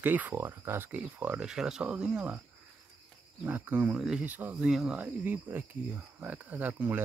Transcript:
Casquei fora, deixei ela sozinha lá. Na cama, eu deixei sozinha lá e vim por aqui, ó. Vai casar com mulher.